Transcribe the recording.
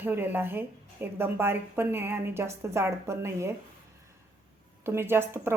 ठेवलेला आहे. एकदम बारीक पण नाही आणि जास्त जाड पण नाही आहे. तुम्ही जास्त.